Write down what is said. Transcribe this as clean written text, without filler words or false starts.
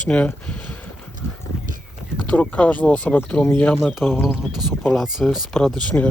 Każdą osobę, którą mijamy, to są Polacy. Sporadycznie.